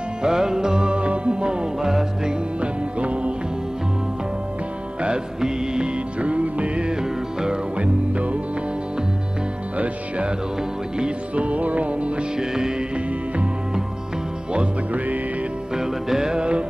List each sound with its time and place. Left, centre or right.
0.2 s music: centre
1.8 s music: centre
2.6 s music: right
5.0 s music: centre
6.1 s music: right; by 7.5 s centre
7.7 s music: right
9.8 s music: right
12.4 s music: centre
15.7 s music: centre